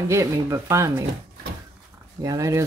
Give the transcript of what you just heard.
Get me, but find me. Yeah, that is.